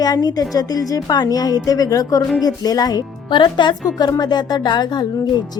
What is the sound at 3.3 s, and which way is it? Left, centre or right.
A woman's voice, left.